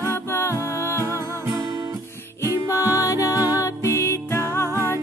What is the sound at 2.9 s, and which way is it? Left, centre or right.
Music, left.